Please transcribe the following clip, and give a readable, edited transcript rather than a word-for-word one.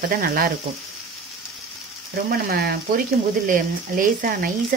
அப்போ தான் நல்லாயிருக்கும். ரொம்ப நம்ம பொரிக்கும் போது லேசாக நைஸாக.